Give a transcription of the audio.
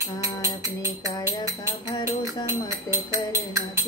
हाँ, अपनी काया का भरोसा मत करना।